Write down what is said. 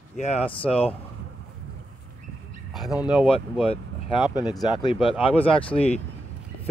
Yeah, so I don't know what happened exactly, but I was actually